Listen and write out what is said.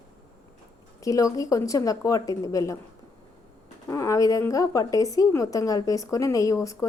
కిలోకి కొంచెం తక్కువ పట్టింది బెల్లం. ఆ విధంగా పట్టేసి మొత్తం కలిపేసుకొని నెయ్యి పోసుకొని.